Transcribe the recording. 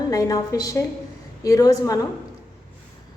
9 official. ఈరోజు మనం